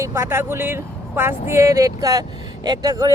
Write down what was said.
এই পাতাগুলির পাশ দিয়ে রেড একটা করে।